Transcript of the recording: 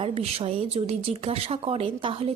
বিষয়ে যদি জিজ্ঞাসা করেন তাহলে।